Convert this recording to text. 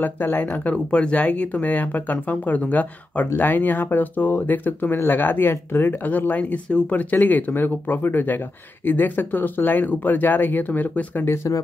लगता है लाइन अगर ऊपर जाएगी तो मैं यहाँ पर कंफर्म कर दूंगा। और लाइन यहाँ पर दोस्तों देख सकते हो मैंने लगा दिया है ट्रेड, अगर लाइन इससे ऊपर चली गई तो मेरे को प्रॉफिट हो जाएगा। ये देख सकते हो दोस्तों लाइन ऊपर जा रही है तो मेरे को इस कंडीशन में।